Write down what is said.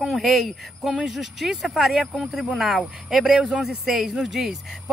Com o rei, como injustiça faria com o tribunal. Hebreus 11:6 nos diz: